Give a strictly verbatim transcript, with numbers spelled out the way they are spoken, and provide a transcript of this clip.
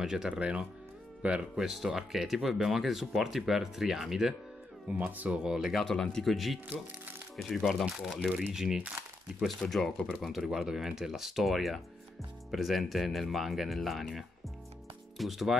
Magia terreno per questo archetipo. E abbiamo anche dei supporti per Triamide, un mazzo legato all'antico Egitto che ci ricorda un po' le origini di questo gioco per quanto riguarda ovviamente la storia presente nel manga e nell'anime. Gusto.